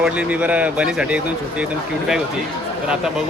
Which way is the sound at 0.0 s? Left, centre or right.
Centre.